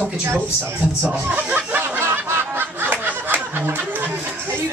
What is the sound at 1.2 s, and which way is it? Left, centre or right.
Speech, right.